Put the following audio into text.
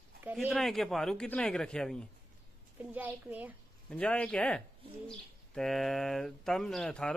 कितना एक है भारू, कितना एक रखिया भी है? 50 एक है। 50 एक है? जी। ते तम थारो।